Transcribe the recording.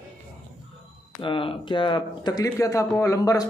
क्या तकलीफ क्या था आपको? लंबर?